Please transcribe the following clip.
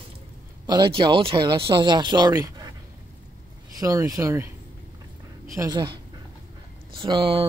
把它脚踩了，莎莎，sorry，sorry，sorry，莎莎，sorry。